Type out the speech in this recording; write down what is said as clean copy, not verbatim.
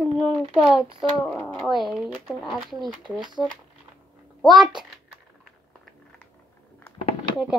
Oh my god, so wait, you can actually twist it? What? You can.